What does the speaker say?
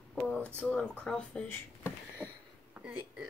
Well, it's a little crawfish.